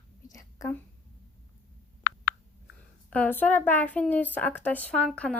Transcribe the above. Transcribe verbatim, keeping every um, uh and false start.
Bir dakika. Sonra Berfin Nilsu Aktaş fan kanalı.